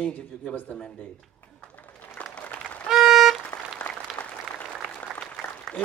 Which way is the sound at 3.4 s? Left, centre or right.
Left.